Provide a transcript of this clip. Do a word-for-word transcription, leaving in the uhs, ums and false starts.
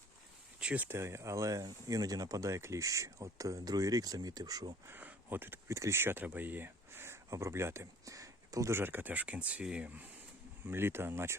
Чисте, але іноді нападає кліщ. От е, другий рік замітив, що от від, від кліща треба її обробляти. Плодожерка теж в кінці літа.